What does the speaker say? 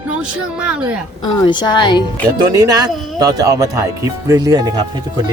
น้องเชื่องมากเลยอ่ะ เออใช่ เดี๋ยวตัวนี้นะ เราจะเอามาถ่ายคลิปเรื่อยๆนะครับ ให้ทุกคนได้